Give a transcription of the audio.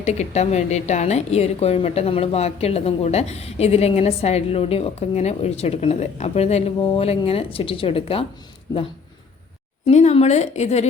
കിട്ടാൻ വേണ്ടിയിട്ടാണ് ഈ ഒരു കോഴിമുട്ട നമ്മൾ ബാക്കിയുള്ളതും കൂടെ ഇതിലിങ്ങനെ സൈഡിലൂടെ ഒക്കെ ഇങ്ങനെ ഒഴിച്ചു കൊടുക്കുന്നത്. അപ്പോൾ ഇതുപോലെ ഇങ്ങനെ ചുറ്റിച്ചു കൊടുക്കുക. ഇതാ ഇനി നമ്മൾ ഇതൊരു